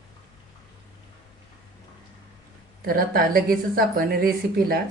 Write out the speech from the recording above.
तर आता लगेचच आपण रेसिपीला